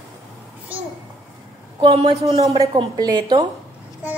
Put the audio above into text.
5. ¿Cómo es su nombre completo?